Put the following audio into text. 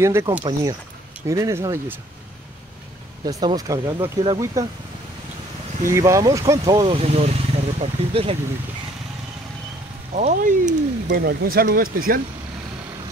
Bien de compañía. Miren esa belleza. Ya estamos cargando aquí el agüita. Y vamos con todo, señor, a repartir desayunitos. ¡Ay! Bueno, ¿algún saludo especial?